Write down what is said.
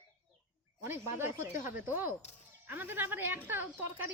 অনেক বাজার করতে হবে তো আমাদের, আবার একটা তরকারি।